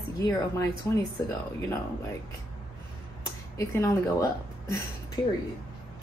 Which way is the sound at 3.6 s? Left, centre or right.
Centre.